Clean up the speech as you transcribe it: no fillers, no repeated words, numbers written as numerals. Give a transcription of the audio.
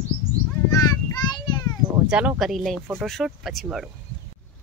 તો ચાલો કરી લઈએ ફોટોશૂટ, પછી મળું.